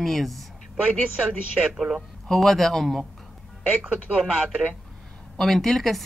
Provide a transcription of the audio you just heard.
Poi disse al discepolo: هوذا أمك. Ecco tua madre. ومن تلك.